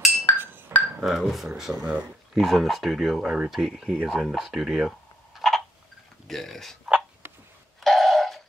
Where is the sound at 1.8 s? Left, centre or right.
Right.